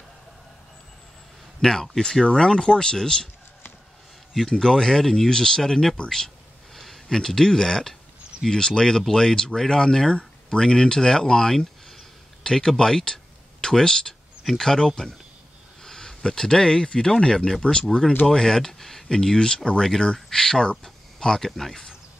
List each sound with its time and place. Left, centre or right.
1.6 s speech: centre
4.3 s speech: centre
6.0 s a sound: centre
8.5 s speech: centre